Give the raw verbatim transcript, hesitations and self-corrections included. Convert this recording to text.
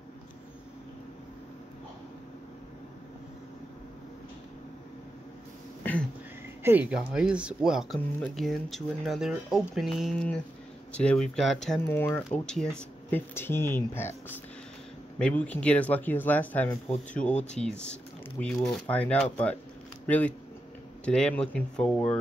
Hey guys, welcome again to another opening. Today we've got ten more O T S fifteen packs. Maybe we can get as lucky as last time and pull two O Ts. We will find out, but really today I'm looking for